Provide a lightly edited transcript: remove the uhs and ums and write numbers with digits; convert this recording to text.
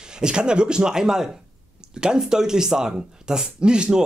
Ich kann da wirklich nur einmal ganz deutlich sagen, dass nicht nur